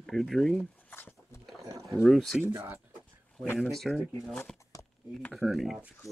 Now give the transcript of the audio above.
Guidry, Rusi, Bannister, Kearney.